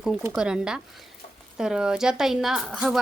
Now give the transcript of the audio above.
कुंकू करंडा. तर ज्या ताईंना हवा.